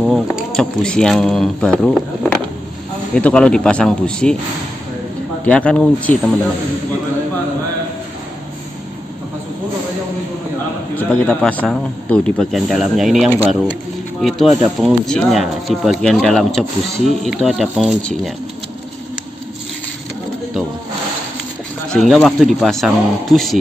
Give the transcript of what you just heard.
Cop busi yang baru itu kalau dipasang busi dia akan ngunci teman-teman. Coba kita pasang tuh di bagian dalamnya, ini yang baru itu ada penguncinya. Di bagian dalam cop busi itu ada penguncinya tuh, sehingga waktu dipasang busi.